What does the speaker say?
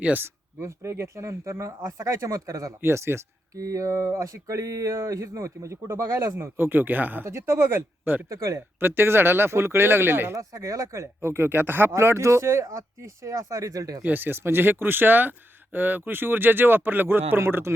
दोन स्प्रे घेतल्यानंतर ना असा काय चमत्कार झाला येस येस की अशी कळी हीच नव्हती, म्हणजे कुठं बघायलाच नव्हती. ओके ओके हां हां आता जिथं बघल तिथं कळ्या. प्रत्येक झाडाला फुलकळी लागलेली आहे. झाडाला सगळ्याला कळ्या. ओके ओके आता हा प्लॉट जो अतिशय अतिशय असा रिझल्ट. येस, म्हणजे हे कृषी ऊर्जा जे वापरलं ग्रोथ प्रमोटर तुम्ही.